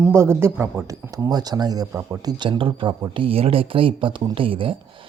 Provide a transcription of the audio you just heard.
ಮುಂಭಾಗದ್ದೇ property ತುಂಬ ಚೆನ್ನಾಗಿದೆ. Property general property, 2 ಎಕರೆ 20 ಗುಂಟೆ ಇದೆ.